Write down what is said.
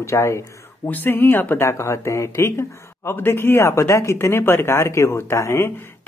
पहुंचाए, उसे ही आपदा कहते हैं। ठीक, अब देखिए आपदा कितने प्रकार के होता है।